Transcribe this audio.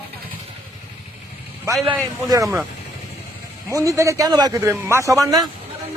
বাড়ি মন্দির আমরা মন্দির থেকে কেন বাইর করে দেবে? মা সবার না?